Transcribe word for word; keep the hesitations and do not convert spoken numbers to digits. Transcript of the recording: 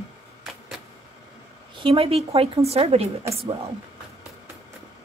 He might be quite conservative as well.